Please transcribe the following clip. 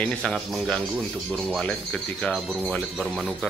Ini sangat mengganggu untuk burung walet ketika burung walet bermanuver.